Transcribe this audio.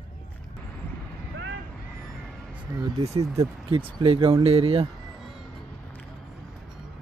So this is the kids playground area.